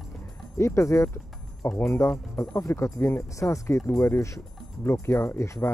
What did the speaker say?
Épp ezért a Honda az Africa Twin 102 lóerős blokkja és